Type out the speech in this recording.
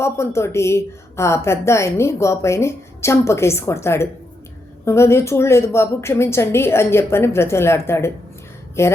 కోపంతో ఆ పెద్ద ఆయన్ని గోపయ్యని చంపకేసి కొడతాడు. అది చూడలేదు బాబు, క్షమించండి అని చెప్పని బ్రతిమలాడతాడు.